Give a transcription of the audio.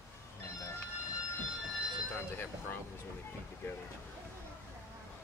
And sometimes they have problems when they feed together.